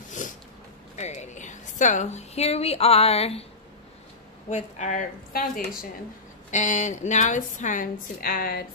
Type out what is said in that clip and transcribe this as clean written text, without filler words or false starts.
Alrighty, so here we are with our foundation, and now it's time to add